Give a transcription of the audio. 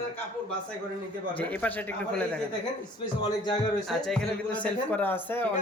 কাপড় বাছাই করে নিতে পারবেন। জি, এই পাশে একটু খুলে দেখেন। দেখেন স্পেস অনেক জায়গা রয়েছে। আচ্ছা, এখানে কিন্তু সেলফ করা আছে।